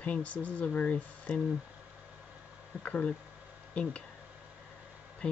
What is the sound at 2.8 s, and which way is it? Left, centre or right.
Speech, left.